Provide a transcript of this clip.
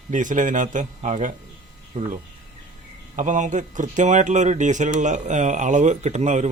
Diesel ഇതിനകത്ത് ആകെ ഉള്ളൂ. അപ്പോൾ നമുക്ക് കൃത്യമായിട്ടുള്ളൊരു ഡീസലുള്ള അളവ് കിട്ടുന്ന ഒരു